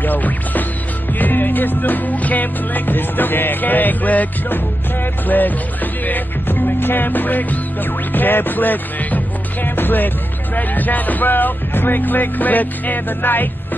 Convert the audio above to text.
Yo. Yeah, it's the Boot Camp Clik. It's the Boot Camp Click. The Boot Camp Click. Yeah, Camp Click. The Boot Camp Click. Camp Click. Ready General. Click, click, click. In the night.